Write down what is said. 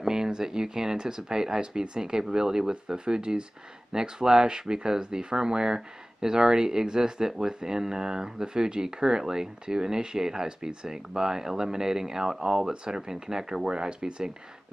Means that you can anticipate high-speed sync capability with the Fuji's NextFlash because the firmware is already existent within the Fuji currently to initiate high-speed sync by eliminating out all but center pin connector where high-speed sync